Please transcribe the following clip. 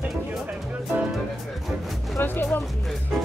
Thank you. Have a good day. Can I just get one, please?